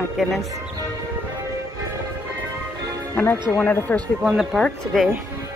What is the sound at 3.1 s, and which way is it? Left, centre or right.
Speech, left.